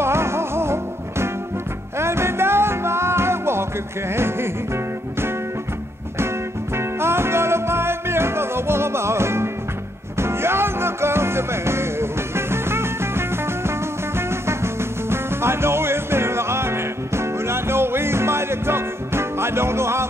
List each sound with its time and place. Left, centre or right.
0.0 s music: right
6.8 s music: right